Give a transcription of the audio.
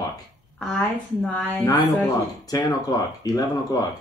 8, 9, 9 o'clock, 10 o'clock, 11 o'clock.